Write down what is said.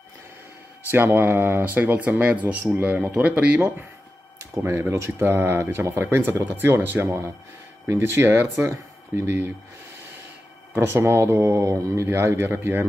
Siamo a 6 volts e mezzo sul motore primo, come velocità, diciamo frequenza di rotazione siamo a 15 Hz, quindi grosso modo un migliaio di RPM.